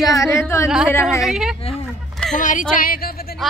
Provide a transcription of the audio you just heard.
अरे तो अंधेरा है। हमारी चाय का पता नहीं।